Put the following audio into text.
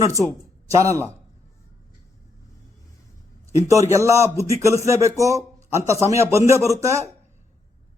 ನಡೆಸು ಚಾನಲ್ನ. ಇಂಥವ್ರಿಗೆಲ್ಲ ಬುದ್ಧಿ ಕಲಿಸ್ಲೇಬೇಕು ಅಂತ ಸಮಯ ಬಂದೇ ಬರುತ್ತೆ.